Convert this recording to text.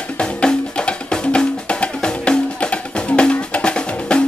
(no speech)